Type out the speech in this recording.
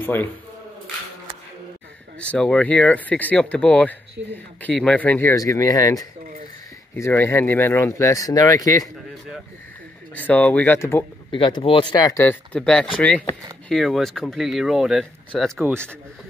Fine. So we're here fixing up the boat. Keith, my friend here, is giving me a hand. He's a very handy man around the place. Isn't that right, Keith? That is, yeah. So we got the boat started. The battery here was completely eroded, so that's goosed.